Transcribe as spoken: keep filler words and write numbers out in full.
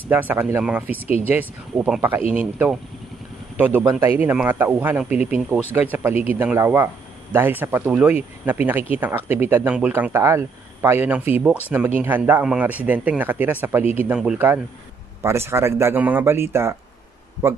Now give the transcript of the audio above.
Isda sa kanilang mga fish cages upang pakainin ito. Todo bantay rin ang mga tauhan ng Philippine Coast Guard sa paligid ng lawa. Dahil sa patuloy na pinakikitang aktibidad ng Bulkang Taal, payo ng PHIVOLCS na maging handa ang mga residenteng nakatira sa paligid ng bulkan. Para sa karagdagang mga balita, huwag